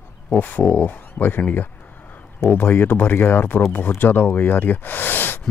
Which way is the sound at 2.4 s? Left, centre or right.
Left.